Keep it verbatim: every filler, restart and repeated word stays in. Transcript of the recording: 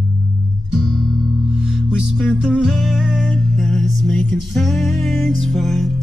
We spent the late nights making things right.